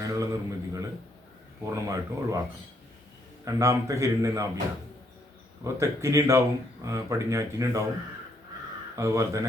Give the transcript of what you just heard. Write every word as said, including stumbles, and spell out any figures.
അങ്ങനെയുള്ള നിർമ്മിതികൾ പൂർണ്ണമായിട്ടും ഒഴിവാക്കണം. രണ്ടാമത്തെ ഹിരണ്യനാഭിയാണ്. അപ്പോൾ തെക്കിനുണ്ടാവും, പടിഞ്ഞാറ്റിനുണ്ടാവും, അതുപോലെ തന്നെ.